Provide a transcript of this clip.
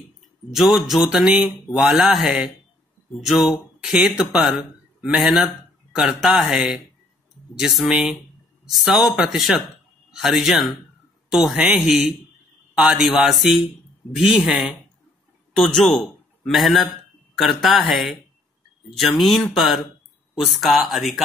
जो जोतने वाला है, जो खेत पर मेहनत करता है, जिसमें 100% हरिजन तो हैं ही, आदिवासी भी हैं, तो जो मेहनत करता है जमीन पर उसका अधिकार।